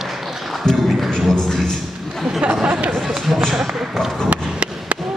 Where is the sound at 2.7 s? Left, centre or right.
Right.